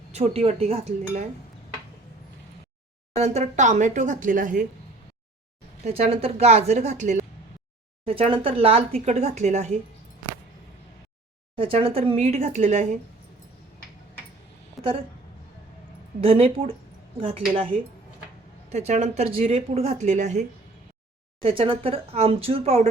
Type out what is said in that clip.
छोटी वाटी घातलेला आहे. त्यानंतर टॉमॅटो घातलेला आहे. त्याच्यानंतर गाजर घातलेला, त्याच्यानंतर लाल तिखट घातलेलं आहे. त्याच्यानंतर मीठ घातलेलं आहे. तर धनेपूड घातलेला आहे. त्याच्यानंतर जिरेपूड घातलेले आहे. त्याच्यानंतर आमचूर पावडर.